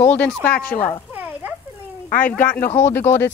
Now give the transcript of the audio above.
Golden spatula. Okay, that's the main reason. I've gotten to hold the golden